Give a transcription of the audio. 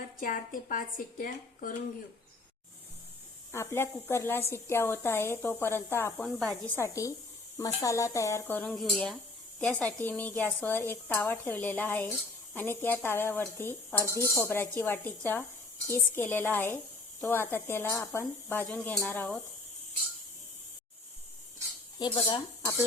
4 ते 5 शिट्ट्या करून घेऊ. आपल्या कुकरला शिट्ट्या होत आहे तोपर्यंत आपण भाजीसाठी मसाला तयार करून घेऊया. त्यासाठी मी गॅसवर एक तावा ठेवलेला आहे आणि त्या ताव्यावरती अर्धी खोबऱ्याची वाटीचा किस केलेला आहे, तो आता त्याला आपण भाजून घेणार आहोत. हे बघा, आपलं.